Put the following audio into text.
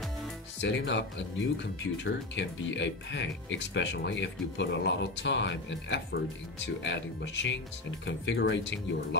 Setting up a new computer can be a pain, especially if you put a lot of time and effort into adding machines and configuring your